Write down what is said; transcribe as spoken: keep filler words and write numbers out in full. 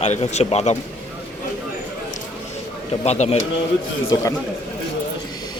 আর এটা হচ্ছে বাদাম, এটা বাদামের দোকান।